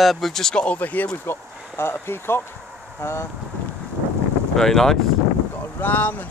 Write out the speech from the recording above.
We've just got over here, we've got a peacock. Very nice. We've got a ram and